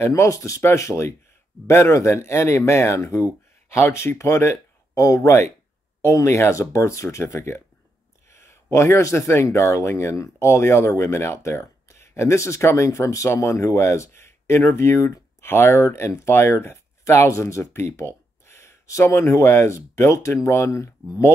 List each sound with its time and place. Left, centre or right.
0.0 s speech: left